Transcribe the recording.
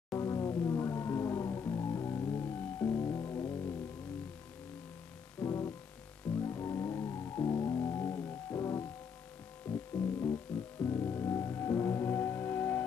(no speech)